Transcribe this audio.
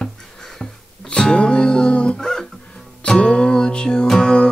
Tell me what you want.